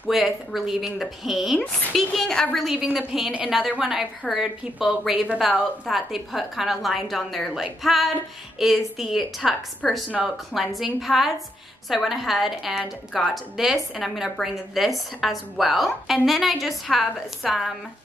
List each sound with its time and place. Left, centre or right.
0.1 s a woman's voice: centre
1.9 s a woman's voice: centre